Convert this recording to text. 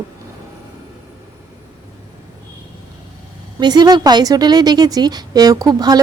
বেশিরভাগ পাইস হোটেলেই দেখেছি খুব ভালো।